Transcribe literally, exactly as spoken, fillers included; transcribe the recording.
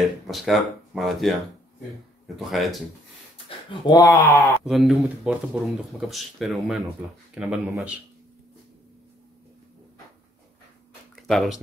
Βασικά, μαλακία. Γιατί το είχα έτσι. Όταν ανοίγουμε την πόρτα μπορούμε να το έχουμε κάπως στερεωμένο απλά και να μπαίνουμε μέσα. Κατάλαβες.